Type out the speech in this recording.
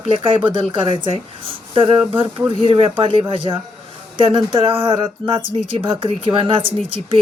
आपल्या काय बदल करायचा आहे, तर भरपूर हिरव्या पालेभाज्या, त्यानंतर आहारात नाचणीची भाकरी किंवा नाचणीची.